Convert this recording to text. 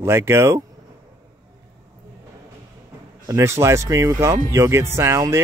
Let go. Initialize screen will come. You'll get sound there.